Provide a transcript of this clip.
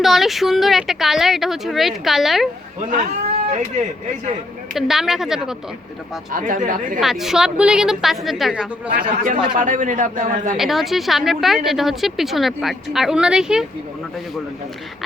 অনেক সুন্দর একটা কালার, এটা হচ্ছে রেড কালার। দাম রাখা যাবে কত? 5। সবগুলো কিন্তু 5000 টাকা। এটা হচ্ছে সামনের পার্ট, এটা হচ্ছে পিছনের পার্ট। আর অন্য দেখি।